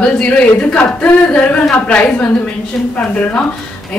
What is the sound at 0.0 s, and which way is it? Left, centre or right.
Speech, centre.